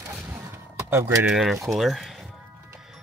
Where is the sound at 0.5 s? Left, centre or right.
Right.